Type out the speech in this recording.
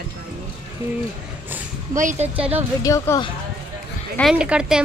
भाई तो चलो वीडियो को एंड करते हैं।